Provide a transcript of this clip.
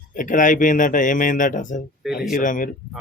ఎక్కడ అయిపోయిందట, ఏమైందట అసలు అడిగిర్రా మీరు?